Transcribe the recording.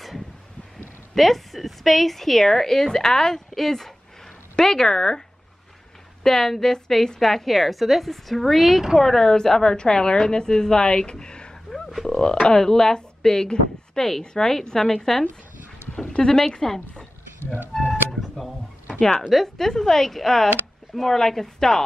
This space here is bigger than this space back here. So this is 3/4 of our trailer, and this is like a less big space, right? Does that make sense? Does it make sense? Yeah, that's like a stall. Yeah, this is like more like a stall.